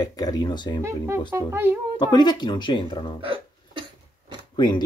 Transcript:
È carino sempre l'impostore. Ma quelli vecchi non c'entrano. Quindi.